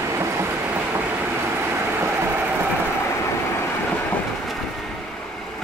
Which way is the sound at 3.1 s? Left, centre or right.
Left.